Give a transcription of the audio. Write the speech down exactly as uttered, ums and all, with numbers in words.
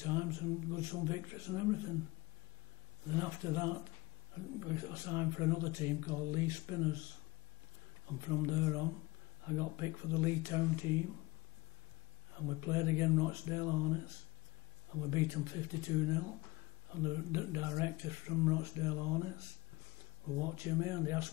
Times and got some victories and everything. Then after that, I signed for another team called Leigh Spinners, and from there on, I got picked for the Leigh Town team, and we played again Rochdale Hornets, and we beat them fifty-two nil, and the d- directors from Rochdale Hornets were watching me, and they asked